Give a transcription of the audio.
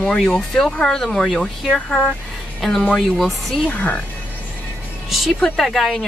More you will feel her, the more you'll hear her, and the more you will see her. She put that guy in your